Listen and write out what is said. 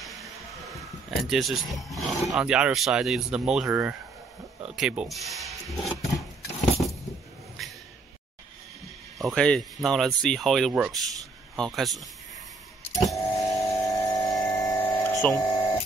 And this is on the other side is the motor cable. Okay, now let's see how it works. 好，开始。松。